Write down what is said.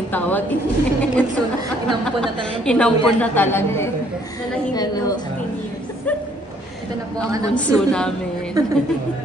Tawag. Bunso, inampon na talaga. Inampon na talaga eh. Nanahimik ng 15 years. Ito na po ang Ang bunso namin.